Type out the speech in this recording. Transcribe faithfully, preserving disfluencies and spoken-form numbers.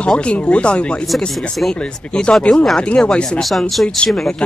可見古代遺跡嘅城市，而代表雅典嘅衛城上最著名嘅。